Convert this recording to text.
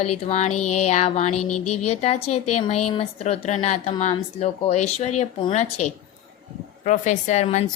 વાણી એ આ વાણીની દિવ્યતા છે. તે મહિમ સ્તોત્રના તમામ શ્લોકો ઐશ્વર્યપૂર્ણ છે. પ્રોફેસર.